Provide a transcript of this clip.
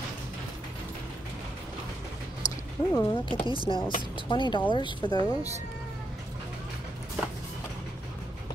Ooh, look at these nails. $20 for those.